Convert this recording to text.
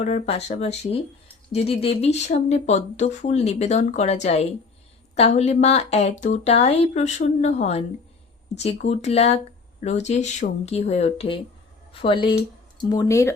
করার পাশাপাশি যদি দেবীর সামনে পদ্মফুল নিবেদন করা যায়, তাহলে মা এতটাই প্রসন্ন হন যে গুড লাক রোজের সঙ্গী হয়ে ওঠে। ফলে মনের